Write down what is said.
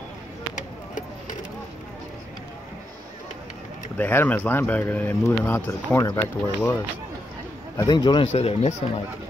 But they had him as linebacker and they moved him out to the corner back to where he was. I think Julian said they're missing like